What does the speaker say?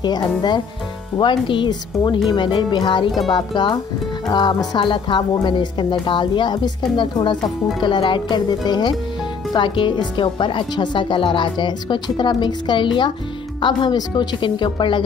के अंदर 1 टीस्पून ही मैंने बिहारी कबाब का मसाला था वो मैंने इसके अंदर डाल दिया। अब इसके अंदर थोड़ा सा food colour add कर देते हैं ताकि इसके ऊपर अच्छा सा कलर आ जाए। इसको अच्छी तरह मिक्स कर लिया। अब हम इसको चिकन के ऊपर लगा।